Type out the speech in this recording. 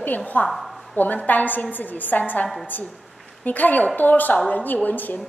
变化，我们担心自己三餐不继。你看有多少人一文钱。